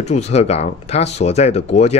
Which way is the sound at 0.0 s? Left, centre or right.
Left.